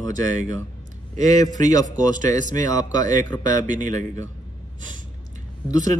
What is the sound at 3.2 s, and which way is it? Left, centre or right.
Speech, centre.